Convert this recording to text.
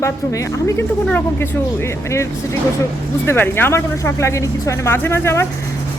বাথরুমে আমি কিন্তু কোনো রকম কিছু মানে ইলেকট্রিসিটি কিছু বুঝতে পারিনি, আমার কোনো শক লাগেনি, কিছু হয়নি। মাঝে মাঝে আমার।